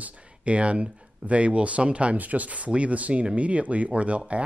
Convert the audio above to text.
And they will sometimes just flee the scene immediately, or they'll